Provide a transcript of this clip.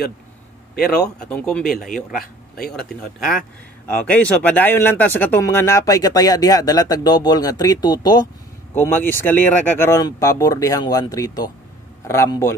Pero atong kombi layo ra. Layo ra tinuod ha. Okay, so padayon lang ta sa katong mga napay kataya diha, dala tag double nga 322. Kung mag-eskalera ka karon, pabor dihang 132. Rumble.